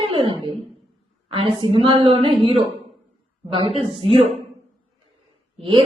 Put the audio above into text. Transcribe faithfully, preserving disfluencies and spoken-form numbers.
లేదండి, ఆయన సినిమాల్లోనే హీరో, బయట జీరో. ఏ.